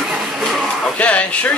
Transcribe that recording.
Okay, sure.